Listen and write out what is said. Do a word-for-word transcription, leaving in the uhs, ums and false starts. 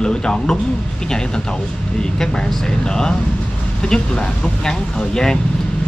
Lựa chọn đúng cái nhà in thực thụ thì các bạn sẽ đỡ, thứ nhất là rút ngắn thời gian.